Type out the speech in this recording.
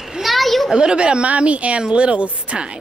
No, you. A little bit of mommy and little's time.